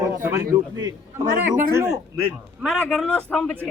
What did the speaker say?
તમારી દુઃખની મારા ઘરનો સ્તંભ છે.